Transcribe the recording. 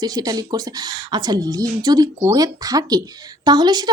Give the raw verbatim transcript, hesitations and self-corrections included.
সেটা লিক করছে। আচ্ছা, লিক যদি করে থাকে তাহলে সেটা।